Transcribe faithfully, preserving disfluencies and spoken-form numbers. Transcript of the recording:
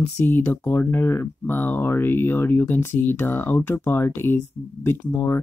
See the corner, uh, or, or you can see the outer part is bit more.